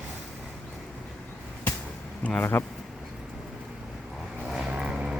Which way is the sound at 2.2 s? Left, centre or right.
Left.